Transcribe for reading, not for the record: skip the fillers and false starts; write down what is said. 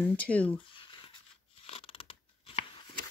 Too.